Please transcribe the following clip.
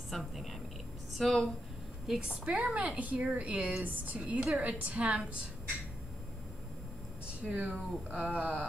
Something I made. So the experiment here is to either attempt to